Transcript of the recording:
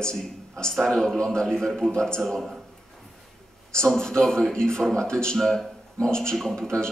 A stary ogląda Liverpool-Barcelona. Są wdowy informatyczne, mąż przy komputerze.